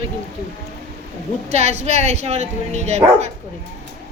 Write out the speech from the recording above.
কিন্তু ভূতটা আসবে আর এসে আমার ধরে নিয়ে যাবে পাত করে।